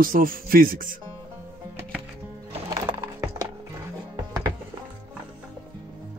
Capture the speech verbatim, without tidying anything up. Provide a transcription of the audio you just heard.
Of physics.